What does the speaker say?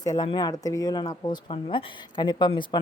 எல்லாமே அடுத்த வீடியோவில் நான் போஸ்ட் பண்ணுவேன். கண்டிப்பாக மிஸ் பண்ண.